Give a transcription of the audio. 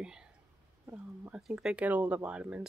I think they get all the vitamins.